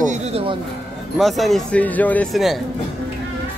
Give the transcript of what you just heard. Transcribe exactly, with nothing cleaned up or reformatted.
まさに水上ですね。